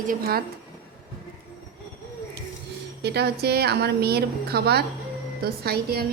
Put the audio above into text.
এই যে ভাত, এটা হচ্ছে আমার মেয়ের খাবার। তো সাইডে আমি।